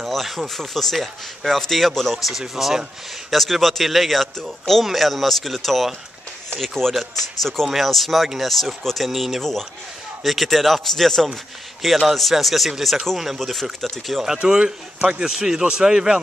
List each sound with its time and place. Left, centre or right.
0.0 s speech: centre
14.4 s speech: centre